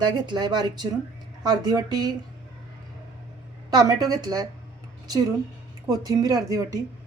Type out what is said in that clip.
घेतला आहे बारीक चिरून, अर्धी वाटी टोमॅटो घेतला आहे चिरून, कोथिंबीर अर्धी वाटी.